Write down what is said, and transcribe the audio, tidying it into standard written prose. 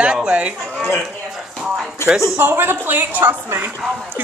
That way. Chris? Over the plate, trust me.